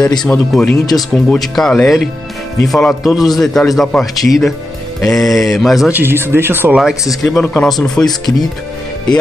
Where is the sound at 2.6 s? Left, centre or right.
Centre.